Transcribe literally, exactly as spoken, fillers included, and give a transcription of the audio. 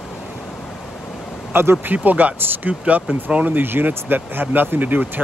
Other people got scooped up and thrown in these units that had nothing to do with terrorism.